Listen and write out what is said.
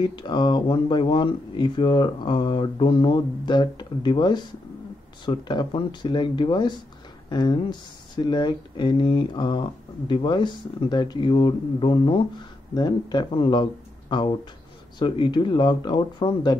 It one by one. If you don't know that device, so tap on select device and select any device that you don't know, then tap on log out. So it will log out from that.